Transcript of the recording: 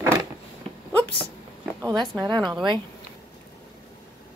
Oops. Oh, that's not on all the way.